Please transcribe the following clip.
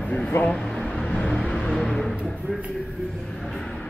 Vivant.